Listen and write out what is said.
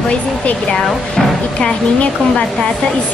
Arroz integral e carninha com batata e